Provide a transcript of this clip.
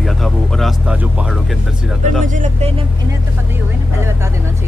दिया था वो रास्ता जो पहाड़ों के अंदर से जाता था। मुझे लगता है इन्हें तो पता ही होगा, इन्हें पहले बता देना चाहिए।